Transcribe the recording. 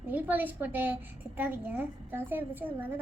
Nail polish போட்டு திட்டாதீங்க, ஆசையாக இருந்துச்சு, அதனால.